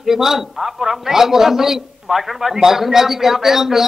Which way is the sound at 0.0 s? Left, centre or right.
Centre.